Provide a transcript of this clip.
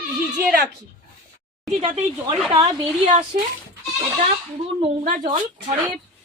ভিজিয়ে রাখি যাতে এই জলটা বেরিয়ে আসে। এটা পুরো নোংরা জল, খড়ের।